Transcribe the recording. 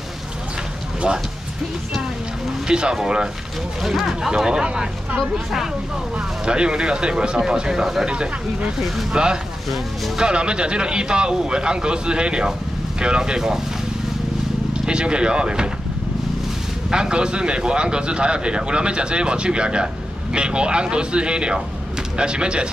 来，披萨无咧，用好。无披萨。来，因为你个细过300手来，你这。来，到人欲食这个1855的安格斯黑牛，叫人加看。彼箱起来我袂卖。安格斯美国安格斯台仔起来，有人欲食这个无？手举起来。美国安格斯黑牛，来想欲食。